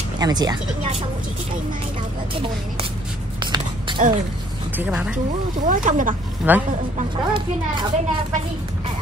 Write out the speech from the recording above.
Em là chị ạ? Chị định nhờ chồng chị cái cây mai vào cái bồn này này. Ừ. Chị cứ báo bác. Chú trông được à? Vâng. Ừ, đó chuyên ở bên Vani.